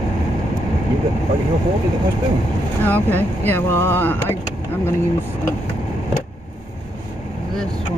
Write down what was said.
I get your fork, you get my spoon. Oh, okay. Yeah, well, I'm going to use this one.